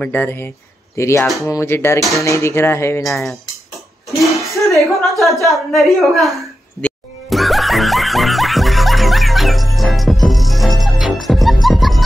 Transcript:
डर है तेरी आंखों में, मुझे डर क्यों नहीं दिख रहा है विनायक? ठीक से देखो ना चाचा, अंदर ही होगा।